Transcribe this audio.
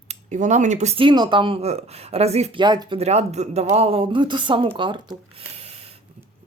І вона мені постійно там разів п'ять підряд давала одну і ту саму карту.